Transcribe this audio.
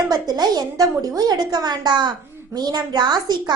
ஆரம்பத்துல எந்த முடிவும் எடுக்க வேண்டாம். மீனம் ராசி.